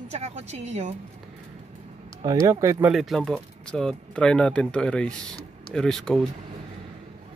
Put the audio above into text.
Tsaka kutsilyo. Ayan, kahit maliit lang po. So, try natin to erase. Erase code.